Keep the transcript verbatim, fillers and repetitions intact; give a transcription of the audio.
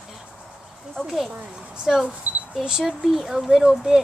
This is Okay, fun. so it should be a little bit.